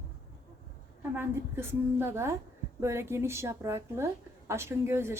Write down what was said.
Hemen dip kısmında da böyle geniş yapraklı aşkın gözyaşı.